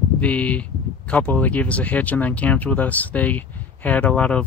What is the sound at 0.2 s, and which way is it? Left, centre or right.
Speech, left.